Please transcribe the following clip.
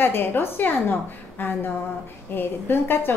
でロシアの文化庁。